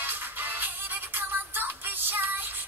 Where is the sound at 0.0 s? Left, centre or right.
Right.